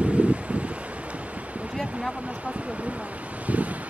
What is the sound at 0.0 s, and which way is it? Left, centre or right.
Wind, right.